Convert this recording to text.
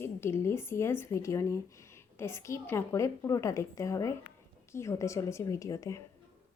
Delicious video নিয়ে। তাই skip না করে পুরোটা দেখতে হবে কি হতে চলেছে ভিডিওতে।